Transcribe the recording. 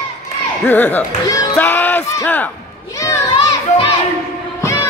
Yeah. Fast count. USA!